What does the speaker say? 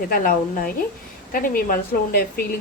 అయితే అలా ఉన్నాయి. కానీ మీ మనసులో ఉండే ఫీలింగ్.